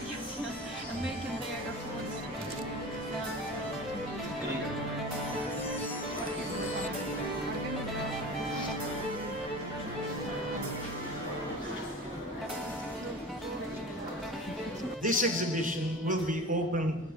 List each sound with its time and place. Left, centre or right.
15.0 s music: right